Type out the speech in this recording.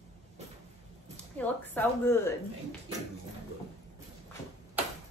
You look so good. Thank you.